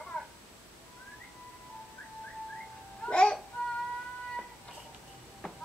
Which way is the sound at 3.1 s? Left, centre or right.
Centre.